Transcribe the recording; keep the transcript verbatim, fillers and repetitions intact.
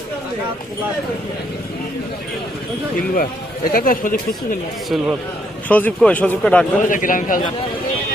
Silver, এটা তো সজীব খুঁজছে। সিলভার। সজীব কই? সজীবকে ডাকবেন।